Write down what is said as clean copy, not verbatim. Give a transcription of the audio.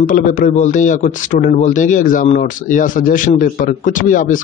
Paper भी बोलते हैं या कुछ स्टूडेंट बोलते हैं कि एग्जाम नोट्स या सजेशन पेपर, कुछ भी आप।